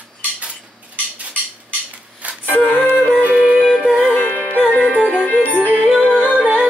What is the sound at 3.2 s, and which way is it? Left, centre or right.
Music, right.